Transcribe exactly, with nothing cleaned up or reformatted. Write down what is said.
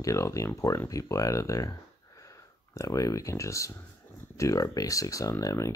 Get all the important people out of there. That way we can just do our basics on them and